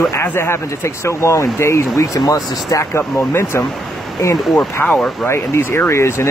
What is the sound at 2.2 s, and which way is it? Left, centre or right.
Speech, left.